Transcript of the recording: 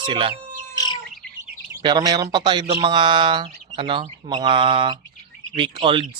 Sila. Pero meron pa tayo doon mga week old.